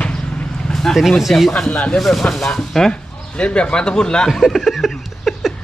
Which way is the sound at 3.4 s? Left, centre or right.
Left.